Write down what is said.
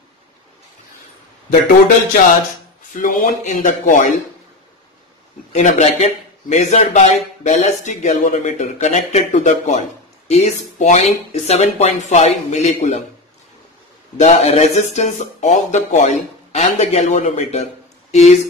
The total charge flown in the coil, in a bracket, measured by ballistic galvanometer connected to the coil is 7.5 millicoulomb. The resistance of the coil and the galvanometer is